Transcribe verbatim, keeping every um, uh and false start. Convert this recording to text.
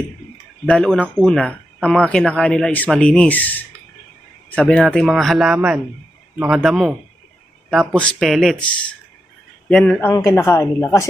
Dahil unang-una, ang mga kinakain nila is malinis. Sabi natin mga halaman, mga damo, tapos pellets. Yan ang kinakain nila. Kasi